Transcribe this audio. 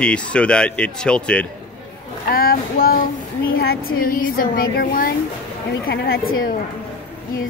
Piece so that it tilted? Well, we had to use a bigger one, and we kind of had to use